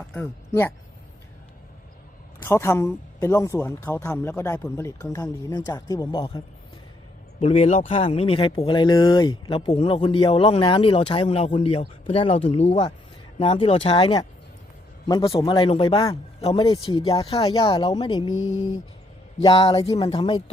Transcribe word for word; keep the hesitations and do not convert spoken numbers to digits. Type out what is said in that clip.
เออเนี่ย เขาทำเป็นร่องสวนเขาทำแล้วก็ได้ผลผลิตค่อนข้างดี เนื่องจากที่ผมบอกครับ บริเวณรอบข้างไม่มีใครปลูกอะไรเลย เราปลูกของเราคนเดียวร่องน้ำนี่เราใช้ของเราคนเดียว เพราะฉะนั้นเราถึงรู้ว่าน้ำที่เราใช้เนี่ย มันผสมอะไรลงไปบ้าง เราไม่ได้ฉีดยาฆ่าหญ้า เราไม่ได้มี ยาอะไรที่มันทำให้